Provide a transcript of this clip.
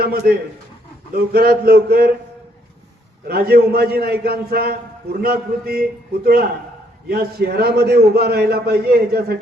मध्ये लवकरात लवकर राजे उमाजी नाईकांचा पूर्णाकृती पुतळा या शहरामध्ये उभा राहिला पाहिजे. ह्याच्यासाठी.